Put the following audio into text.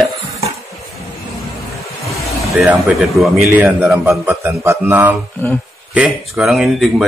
Ada yang beda 2 mili antara 44 dan 46. Oke, sekarang ini dikembalikan.